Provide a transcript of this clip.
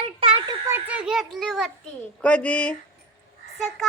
टाटूपाची घेतली होती. कधी? सकाळी.